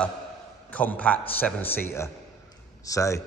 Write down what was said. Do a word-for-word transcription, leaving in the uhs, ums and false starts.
Compact seven-seater. So.